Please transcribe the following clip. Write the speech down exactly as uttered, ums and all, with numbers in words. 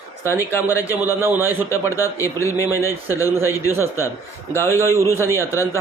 स्थानिक कामगारांच्या मुलांना उन्हाळी सुट्ट्या पडतात. एप्रिल मे महिन्यात संलग्न दिवस असतात. गावी गावी उरूस आणि यात्रांचा.